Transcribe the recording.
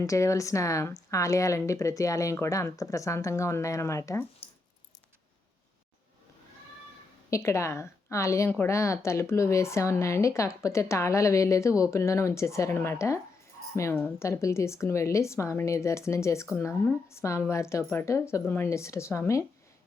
చేయవలసిన ఆలయాలండి. ప్రతి ఆలయం కూడా అంత ప్రశాంతంగా ఉన్నాయన్నమాట. ఇక్కడ ఆలయం కూడా తలుపులు వేసే ఉన్నాయండి. కాకపోతే తాళాలు వేయలేదు, ఓపెన్లోనే ఉంచేసారనమాట. మేము తలుపులు తీసుకుని వెళ్ళి స్వామిని దర్శనం చేసుకున్నాము. స్వామివారితో పాటు సుబ్రహ్మణ్యేశ్వర స్వామి.